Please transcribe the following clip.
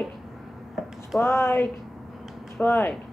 Spike! Spike!